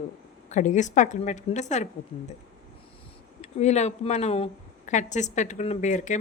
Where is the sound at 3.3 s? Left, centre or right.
Left.